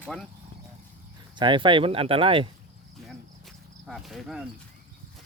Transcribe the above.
ก่อน สายไฟมันอันตราย แม่น พาดไปมา